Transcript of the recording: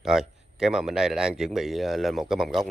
Rồi, cái mầm bên đây là đang chuẩn bị lên một cái mầm gốc.